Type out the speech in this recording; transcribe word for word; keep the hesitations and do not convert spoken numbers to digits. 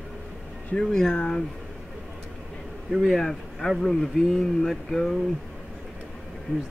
Here we have, here we have Avril Lavigne, Let Go. Here's